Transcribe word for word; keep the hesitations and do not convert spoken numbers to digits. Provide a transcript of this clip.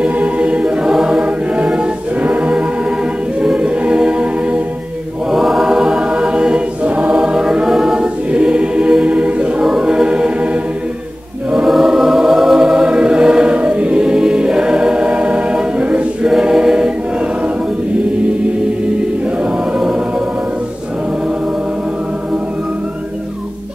Darkness turn to day, wipe sorrow's tears away, nor let me ever stray from thee, our Son.